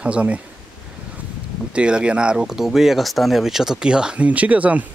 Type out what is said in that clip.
Az, ami tényleg ilyen árulkodó bélyeg, aztán javítsatok ki, ha nincs igazam.